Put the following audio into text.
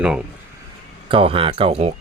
น้อง 95 96